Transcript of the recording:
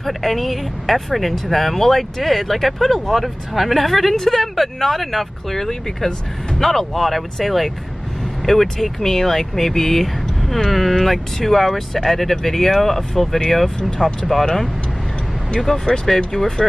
Put any effort into them. Well, I did. Like, I put a lot of time and effort into them, but not enough, clearly, because not a lot. I would say like it would take me like maybe like 2 hours to edit a video, a full video from top to bottom. You go first, babe. You were